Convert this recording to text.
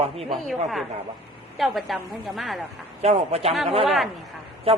มีบ่ มีอยู่ค่ะ ความคืบหน้าบ่ เจ้าประจำเพิ่นก็มาแล้วค่ะ เจ้าประจำ มาเมื่อวานนี่ค่ะ เจ้า